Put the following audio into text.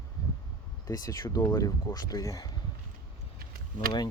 1000 доларів коштує. Новенький.